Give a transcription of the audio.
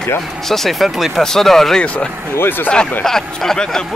Regarde. Ça, c'est fait pour les personnes âgées, ça. Oui, c'est ça. Ben, tu peux mettre debout.